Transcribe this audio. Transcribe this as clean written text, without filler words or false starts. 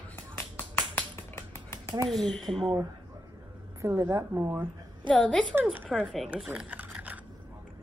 I think we need to more fill it up more. No, this one's perfect. It's just.